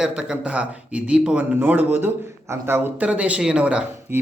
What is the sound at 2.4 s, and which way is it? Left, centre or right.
Speech, right.